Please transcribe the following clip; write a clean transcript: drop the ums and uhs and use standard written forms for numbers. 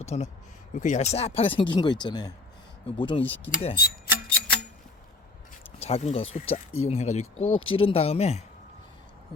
부터는 이렇게 얄쌉하게 생긴 거 있잖아요. 모종 이식기인데 작은 거 소자 이용해가지고 꾹 찌른 다음에.